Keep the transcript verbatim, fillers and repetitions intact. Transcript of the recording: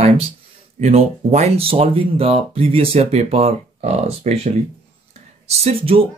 Times, you know, while solving the previous year paper, uh, especially, सिर्फ जो।